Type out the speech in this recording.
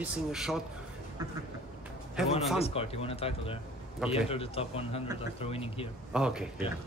Missing a shot. Having He won on fun. This court. He won a title there. He entered the top 100 after winning here. Okay, yeah.